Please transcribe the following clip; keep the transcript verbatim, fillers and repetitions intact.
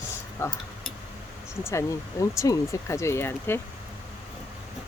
어, 신찬이 엄청 인색하죠, 얘한테.